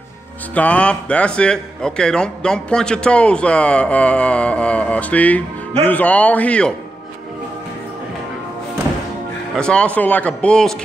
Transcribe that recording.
Stomp. That's it. Okay, don't point your toes, Steve. Use all heel. That's also like a bull's.